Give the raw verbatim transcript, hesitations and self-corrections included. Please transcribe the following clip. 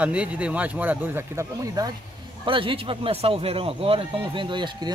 A Neide e demais moradores aqui da comunidade. Para a gente vai começar o verão agora, então vendo aí as crianças.